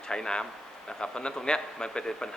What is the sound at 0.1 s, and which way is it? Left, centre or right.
A man's voice, centre.